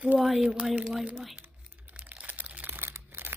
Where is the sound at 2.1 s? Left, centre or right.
Right.